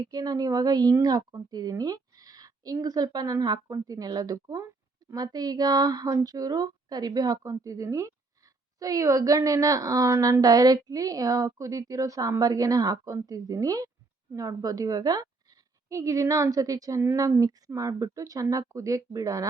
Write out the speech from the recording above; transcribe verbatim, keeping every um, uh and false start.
ಇದಕ್ಕೆ ನಾನು ಇವಾಗ ಹಿಂಗೆ ಹಾಕ್ಕೊತಿದ್ದೀನಿ. ಹಿಂಗೆ ಸ್ವಲ್ಪ ನಾನು ಹಾಕ್ಕೊತೀನಿ ಎಲ್ಲದಕ್ಕೂ. ಮತ್ತು ಈಗ ಒಂಚೂರು ಕರಿಬೇವು ಹಾಕ್ಕೊತಿದ್ದೀನಿ. ಸೊ ಈ ಒಗ್ಗರಣೆನ ನಾನು ಡೈರೆಕ್ಟ್ಲಿ ಕುದೀತಿರೋ ಸಾಂಬಾರಿಗೇ ಹಾಕ್ಕೊತಿದ್ದೀನಿ. ನೋಡ್ಬೋದು ಇವಾಗ. ಈಗ ಇದನ್ನು ಒಂದು ಸತಿ ಚೆನ್ನಾಗಿ ಮಿಕ್ಸ್ ಮಾಡಿಬಿಟ್ಟು ಚೆನ್ನಾಗಿ ಕುದಿಯೋಕ್ಕೆ ಬಿಡೋಣ.